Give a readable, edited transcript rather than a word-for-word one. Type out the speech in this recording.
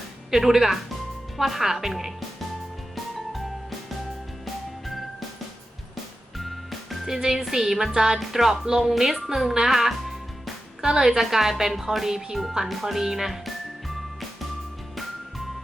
เดี๋ยวดูดีกว่า ว่าทาแล้วเป็นไง จริงๆสีมันจะ drop ลงนิดนึงนะคะ ก็เลยจะกลายเป็นพอดีผิวขวัญพอดีนะ